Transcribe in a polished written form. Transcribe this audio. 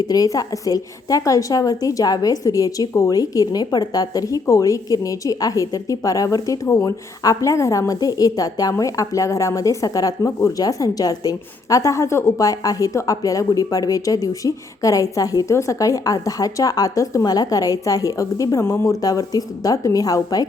पितळेचा असेल, त्या कलशावरती ज्यावेळेस सूर्याची कोवळी किरणे पडतात तर ही कोवळी किरणे जी आहे तर ती परावर्तित होऊन आपल्या घरामध्ये येतात, त्यामुळे आपल्या घरामध्ये सकारात्मक ऊर्जा संचारते. आता हा जो उपाय आहे तो आपल्याला गुढीपाडव्याच्या दिवशी करायचा आहे. तो सकाळी 10च्या आतच तुम्हाला करायचा आहे. अगदी ब्रह्ममुहूर्तावरती सुद्धा तुम्ही हा उपाय